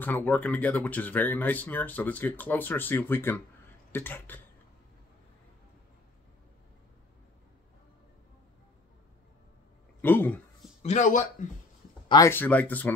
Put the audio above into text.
Kind of working together, which is very nice in here. So let's get closer, see if we can detect. Ooh, you know what? I actually like this one.